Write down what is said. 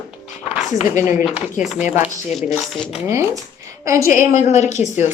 Siz de benimle birlikte kesmeye başlayabilirsiniz. Önce elmaları kesiyorsunuz.